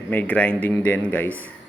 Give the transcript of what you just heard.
May grinding din guys.